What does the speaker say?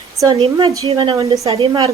So ನಿಮ್ಮ ಜೀವನ ಒಂದು ಸರಿ ಮಾರ್ಗ.